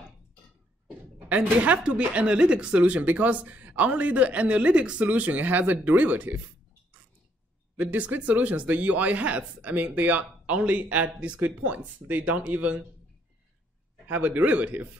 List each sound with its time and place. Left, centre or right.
0.8 s speech: right
7.7 s speech: right
14.0 s speech: right